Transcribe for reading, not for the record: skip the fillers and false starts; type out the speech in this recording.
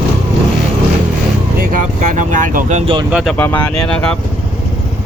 นี่ครับการทำงานของเครื่องยนต์ก็จะประมาณนี้นะครับ